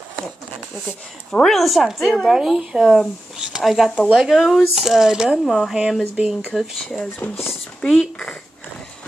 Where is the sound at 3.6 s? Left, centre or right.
Centre.